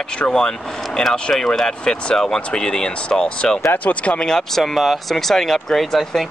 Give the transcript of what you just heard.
Extra one, and I'll show you where that fits once we do the install. So that's what's coming up. Some exciting upgrades, I think.